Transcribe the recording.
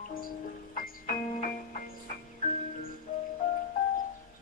(no speech)